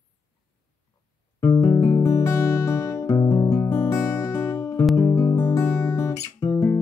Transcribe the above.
(no speech)